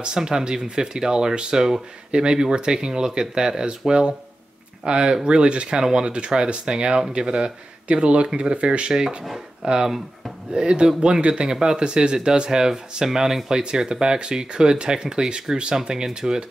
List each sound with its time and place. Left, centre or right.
0.0 s speech: centre
9.2 s speech: centre
9.7 s speech: centre